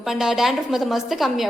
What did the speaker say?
ಪಂಡ ಡ್ಯಾಂಡ್ರಫ್ ಮತ್ತೆ ಮಸ್ತ್ ಕಮ್ಮಿ.